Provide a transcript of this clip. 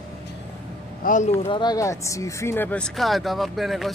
Allora ragazzi, fine pescata, va bene così.